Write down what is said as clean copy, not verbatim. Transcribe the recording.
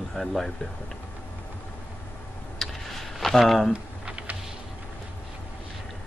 livelihood.